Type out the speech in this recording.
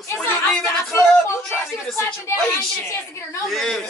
When you leave in the club, you trying to get a situation. Chance to get her number. Yeah.